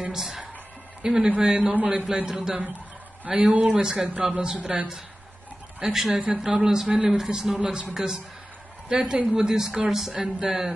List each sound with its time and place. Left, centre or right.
0.1 s a woman's voice: centre; by 2.0 s right
2.2 s a woman's voice: centre
3.5 s a man's voice: right
5.9 s a woman's voice: centre